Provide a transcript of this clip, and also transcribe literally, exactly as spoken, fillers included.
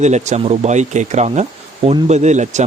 லட்சம் ரூபாய் கேட்குறாங்க. ஒன்பது லட்சம்.